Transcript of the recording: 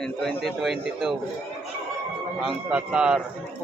In 2022, ang Qatar.